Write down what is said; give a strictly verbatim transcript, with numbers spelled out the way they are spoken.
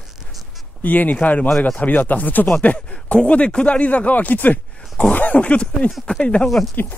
家に帰るまでが旅だったはず。ちょっと待って。ここで下り坂はきつい。ここの下りの階段はきつい。